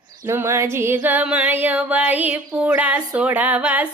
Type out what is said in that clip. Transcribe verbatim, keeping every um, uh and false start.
न माझी ग माय बाई पुडा सोडावा.